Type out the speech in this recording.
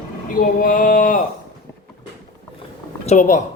이거 봐봐. 자, 봐봐.